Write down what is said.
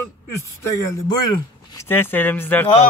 Üst üste geldi. Buyurun. Vites elimizde kaldı.